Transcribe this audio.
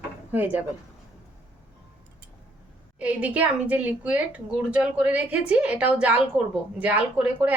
হয়ে যাবে। এইদিকে আমি যে লিকুইড গুড় জল করে রেখেছি এটাও জাল করব। জাল করে করে।